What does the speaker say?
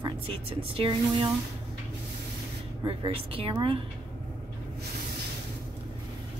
Front seats and steering wheel, reverse camera.